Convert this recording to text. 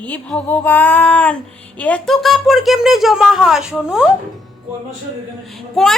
ভগবান, এত কাপড় কেমনে জমা হয় সোনু? কয় মাসের এখানে? কয়?